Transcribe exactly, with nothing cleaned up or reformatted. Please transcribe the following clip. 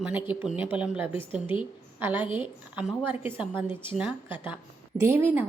మనకి పుణ్యఫలం లభిస్తుంది. అలాగే అమ్మవారికి సంబంధించిన కథ. దేవి నవ.